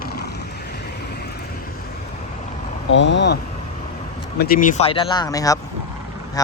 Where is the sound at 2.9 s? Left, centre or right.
Left.